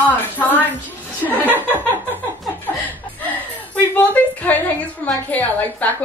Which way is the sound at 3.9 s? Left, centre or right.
Left.